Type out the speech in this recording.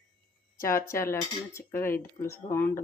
చారు చారు లేకుండా చిక్కగా ఇది పులుసు బాగుంటుంది.